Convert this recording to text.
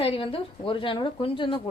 Sorry வந்து ஒரு ஜானோட கொஞ்சம் தான்.